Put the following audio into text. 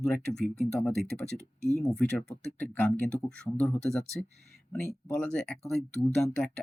একটা ভিউ কিন্তু আমরা দেখতে পাচ্ছি। তো এই মুভিটার প্রত্যেকটা গান কিন্তু খুব সুন্দর হতে যাচ্ছে। মানে বলা যায় এক কথায় দুর্দান্ত একটা।